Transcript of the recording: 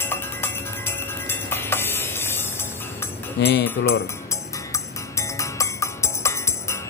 Nih, dulur.